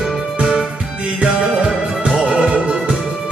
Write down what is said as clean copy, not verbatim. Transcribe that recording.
네가.